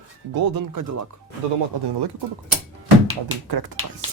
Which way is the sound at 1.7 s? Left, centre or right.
Right.